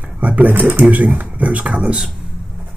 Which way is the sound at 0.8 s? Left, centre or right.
Right.